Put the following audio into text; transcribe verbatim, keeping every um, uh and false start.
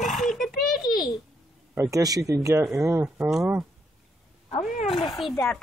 Feed the piggy. I guess you could get, uh, uh. I want to feed that.